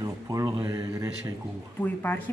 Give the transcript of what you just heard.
Los pueblos de Grecia y Cuba. Που υπάρχει.